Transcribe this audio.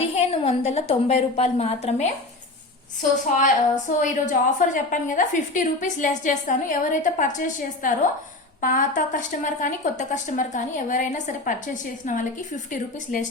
1590 రూపాయలు మాత్రమే. సో ఈరోజు ఆఫర్ చెప్పాను కదా, 50 రూపీస్ లెస్ చేస్తాను. ఎవరైతే పర్చేస్ చేస్తారో, పాత కస్టమర్ కానీ కొత్త కస్టమర్ కానీ ఎవరైనా సరే పర్చేస్ చేసిన వాళ్ళకి 50 రూపీస్ లెస్.